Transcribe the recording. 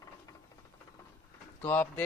तो आप देख।